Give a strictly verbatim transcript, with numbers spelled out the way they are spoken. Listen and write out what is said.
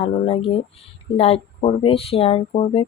ভালো লাগে লাইক করবে, শেয়ার করবে।